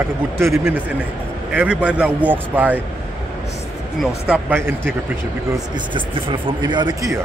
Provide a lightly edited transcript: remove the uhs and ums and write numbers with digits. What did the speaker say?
A good 30 minutes, and everybody that walks by, stop by and take a picture because it's just different from any other Kia.